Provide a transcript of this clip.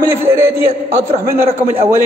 إيه في القراية ديت؟ اطرح منها الرقم الأولاني.